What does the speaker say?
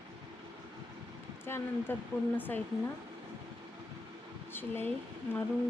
त्यानंतर पूर्ण साईडनं शिलाई मारून.